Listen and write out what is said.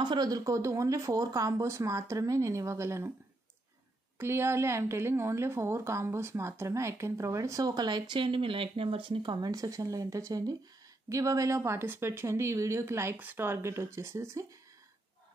Offer వదులుకోవద్దు. Only 4 combos మాత్రమే నేను ఇవ్వగలను. Clearly I'm telling, only 4 combos మాత్రమే I can provide. So ఒక లైక్ చేయండి, మీ లైక్ నెంబర్స్ని కామెంట్ సెక్షన్లో ఎంటర్ చేయండి, గివ్ అవేలో పార్టిసిపేట్ చేయండి. ఈ వీడియోకి లైక్స్ టార్గెట్ వచ్చేసేసి.